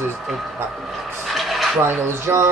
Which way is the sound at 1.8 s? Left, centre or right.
Right.